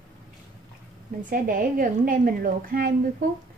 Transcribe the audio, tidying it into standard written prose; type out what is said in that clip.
Mình sẽ để gừng đây mình luộc 20 phút.